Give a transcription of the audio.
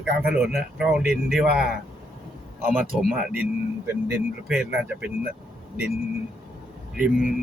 กลางถนนนะร่องดินที่ว่า เอามาถมอะดินเป็นดินประเภทน่าจะเป็น ดิน ริม